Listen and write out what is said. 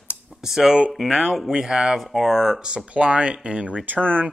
So now we have our supply and return.